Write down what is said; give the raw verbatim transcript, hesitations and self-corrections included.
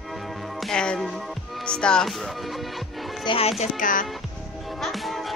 And stuff. Say hi, Jessica.